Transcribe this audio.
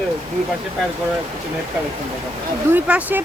দুই পাশে পায়ের করা কিছু নেট কালেকশন দেখাবো। দুই পাশে।